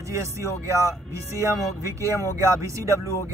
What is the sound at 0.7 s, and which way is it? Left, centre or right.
Speech, right.